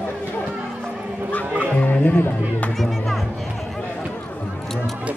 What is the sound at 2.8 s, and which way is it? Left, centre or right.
Music, centre.